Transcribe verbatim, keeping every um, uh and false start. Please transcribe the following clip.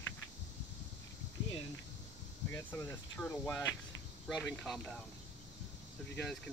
And I got some of this turtle wax rubbing compound. So if you guys can